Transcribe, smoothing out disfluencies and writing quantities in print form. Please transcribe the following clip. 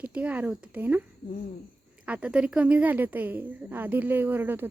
किती गार होतं ते ना. आता तरी कमी झाले ते, आधी लय ओरडत होते.